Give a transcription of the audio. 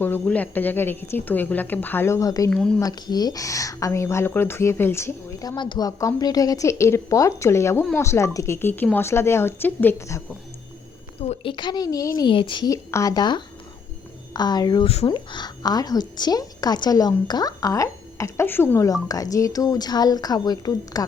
গরুগুলো একটা জায়গায় রেখেছি। তো এগুলাকে ভালোভাবে নুন মাখিয়ে আমি ভালো করে ধুয়ে ফেলছি। তো এটা আমার ধোয়া কমপ্লিট হয়ে গেছে। এরপর চলে যাব মশলার দিকে, কী কী মশলা দেওয়া হচ্ছে দেখতে থাকো। তো এখানে নিয়ে নিয়েছি আদা আর রসুন আর হচ্ছে কাঁচা লঙ্কা আর একটা শুকনো লঙ্কা। যেহেতু ঝাল খাবো একটু।